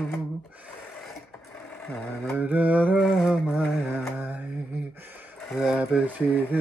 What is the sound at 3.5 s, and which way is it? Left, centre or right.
Music, centre.